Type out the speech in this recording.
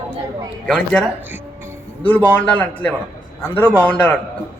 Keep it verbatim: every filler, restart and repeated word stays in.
గమనించారా? హిందువులు బాగుండాలంటలే మనం, అందరూ బాగుండాలంటున్నాం.